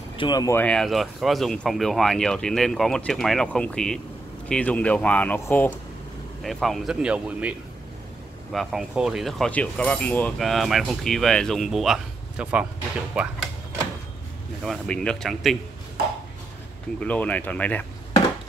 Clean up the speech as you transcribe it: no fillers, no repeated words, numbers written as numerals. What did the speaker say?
Chung là mùa hè rồi, các bác dùng phòng điều hòa nhiều thì nên có một chiếc máy lọc không khí. Khi dùng điều hòa nó khô, đấy, phòng rất nhiều bụi mịn và phòng khô thì rất khó chịu. Các bác mua máy lọc không khí về dùng bù ẩm cho phòng rất hiệu quả. Này, các bạn là bình nước trắng tinh. Cái lô này toàn máy đẹp.